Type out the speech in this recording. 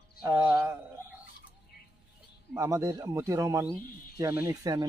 আমাদের Motiur Rahman chairman, ex chairman.